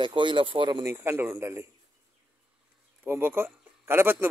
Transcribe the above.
ಕೋಯಿಲ forum ನಿಂಗೆ ಕಂಡು ಉಂಡಲ್ಲಿ ಪೋಂಬೋಕೋ ಕಡಪತ್ನ.